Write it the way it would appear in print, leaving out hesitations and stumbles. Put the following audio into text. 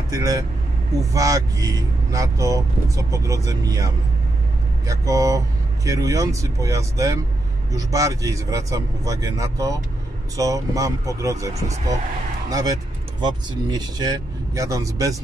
Tyle uwagi na to, co po drodze mijamy. Jako kierujący pojazdem już bardziej zwracam uwagę na to, co mam po drodze. Przez to nawet w obcym mieście, jadąc bez